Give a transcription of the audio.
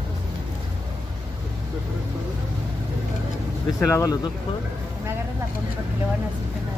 De este lado los dos, por favor. Me agarres la foto porque le van a hacer.